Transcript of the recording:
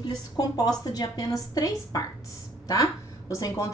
Composta de apenas três partes, tá? Você encontra